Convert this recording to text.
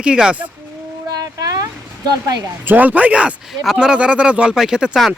কি গাছ? পুরাটা জলপাই গাছ। জলপাই গাছ? আপনারা যারা যারা জলপাই খেতে চান।